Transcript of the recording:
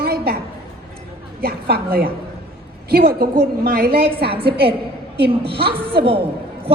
ได้แบบ อยากฟังเลยอะ keyword ของคุณหมายเลข 31 impossible.